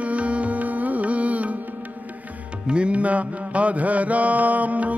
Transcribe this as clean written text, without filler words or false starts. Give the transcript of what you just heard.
ನಿನ್ನ ಅಧರಾಮೃತ.